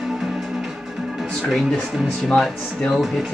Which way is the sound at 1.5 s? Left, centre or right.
Centre.